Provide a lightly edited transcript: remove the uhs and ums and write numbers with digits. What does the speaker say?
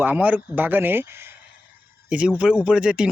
আমার বাগানে এই যে উপরে উপরে যে তিন।